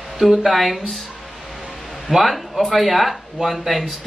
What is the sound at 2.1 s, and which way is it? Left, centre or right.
Speech, centre.